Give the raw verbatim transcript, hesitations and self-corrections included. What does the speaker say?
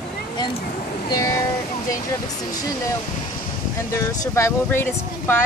And they're in danger of extinction, and their survival rate is five.